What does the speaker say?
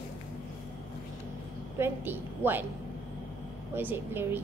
21. Why is it blurry?